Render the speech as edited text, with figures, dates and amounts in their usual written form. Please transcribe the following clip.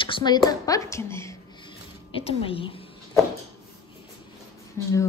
Смотри, это папкины, это мои.